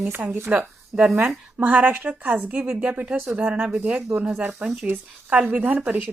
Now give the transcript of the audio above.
सांगितलं. दरम्यान, महाराष्ट्र खासगी विद्यापीठ सुधारणा विधेयक 2025 काल विधान परिषदेत.